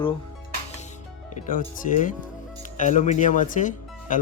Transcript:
এটা হচ্ছে অ্যালুমিনিয়াম আছে।